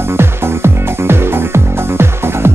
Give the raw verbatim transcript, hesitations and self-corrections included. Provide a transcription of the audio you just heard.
(no speech)